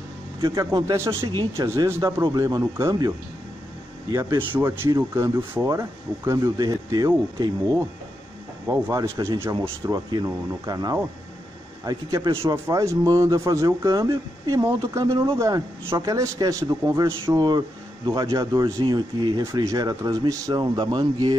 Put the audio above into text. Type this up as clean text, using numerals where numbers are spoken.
Porque o que acontece é o seguinte, às vezes dá problema no câmbio e a pessoa tira o câmbio fora, o câmbio derreteu, queimou, igual vários que a gente já mostrou aqui no canal. Aí o que que a pessoa faz? Manda fazer o câmbio e monta o câmbio no lugar. Só que ela esquece do conversor, do radiadorzinho que refrigera a transmissão, da mangueira.